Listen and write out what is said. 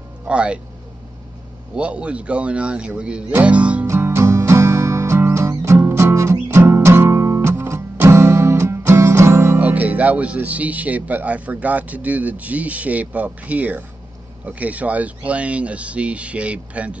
All right, what was going on here? We do this. Okay, that was the C shape, but I forgot to do the G shape up here. Okay, so I was playing a C shape.